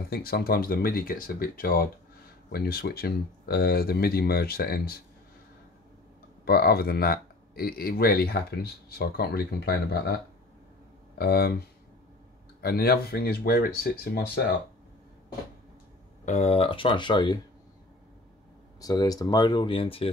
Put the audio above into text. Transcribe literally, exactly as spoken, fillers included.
I think sometimes the MIDI gets a bit jarred when you're switching uh, the MIDI merge settings. But other than that, it, it rarely happens, so I can't really complain about that. Um, and the other thing is where it sits in my setup. Uh, I'll try and show you. So there's the Modal, the N T S.